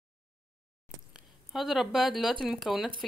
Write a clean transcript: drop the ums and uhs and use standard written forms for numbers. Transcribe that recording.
هضرب بقى دلوقتي المكونات في.